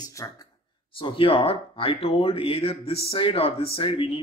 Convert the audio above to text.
Struck. So here I told either this side or this side we need.